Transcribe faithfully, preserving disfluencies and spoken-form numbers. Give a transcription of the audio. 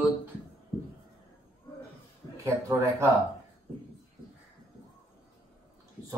ক্ষেত্ররেখা।